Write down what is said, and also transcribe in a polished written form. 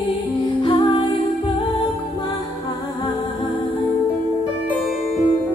How you broke my heart.